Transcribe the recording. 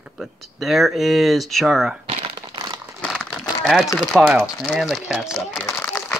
But there is Chara. Add to the pile. And the cat's up here.